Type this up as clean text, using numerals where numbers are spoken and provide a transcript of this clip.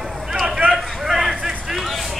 Right here, 16.